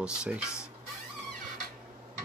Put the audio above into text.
Vocês.